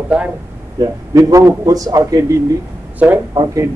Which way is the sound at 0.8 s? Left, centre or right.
Right.